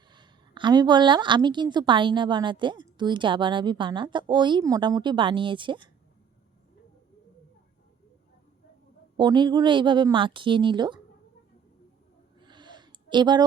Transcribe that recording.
আমি বললাম আমি কিন্তু পারি না বানাতে, তুই যা বানাবি বানা। তা ওই মোটামুটি বানিয়েছে। পনিরগুলো এইভাবে মাখিয়ে নিল। এবার।